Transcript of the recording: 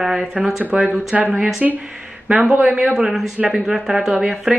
Para esta noche poder ducharnos y así. Me da un poco de miedo porque no sé si la pintura estará todavía fresca.